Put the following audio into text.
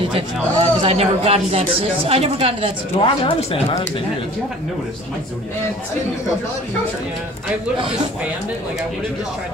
Attention to that because I never got into that. I never got into that situation. No, I understand. I understand. If you haven't noticed, my zodiac. Yeah, I would have just spammed it. Like I would have just tried.